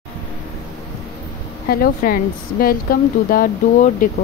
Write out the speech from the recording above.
Hello friends, welcome to the Duo Decor.